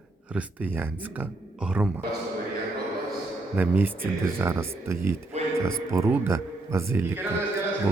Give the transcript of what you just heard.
християнська громада. На місці, де зараз стоїть ця споруда, базиліка,